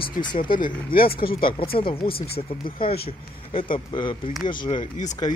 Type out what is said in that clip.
Все отели, я скажу так, процентов 80 отдыхающих это приезжие из